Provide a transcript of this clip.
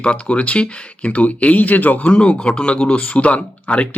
করেছি, কিন্তু এই যে জঘন্য ঘটনাগুলো সুদান, আরেকটি।